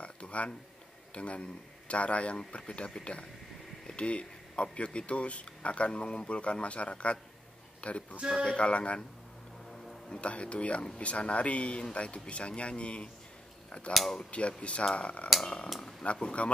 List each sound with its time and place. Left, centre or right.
0.0 s a sound: left
1.1 s speech: left
9.8 s music: centre
10.2 s speech: left